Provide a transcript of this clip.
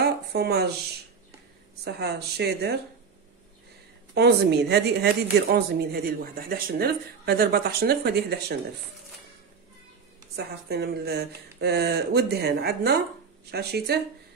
فوماج صح شيدر 11000، هذه دير 11000، هذه الوحدة 11000، هذا 14000 وهذه 11000. صح خطينا من والدهان عندنا شحال شريته؟